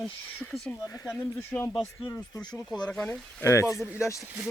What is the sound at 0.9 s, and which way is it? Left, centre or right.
Speech, left.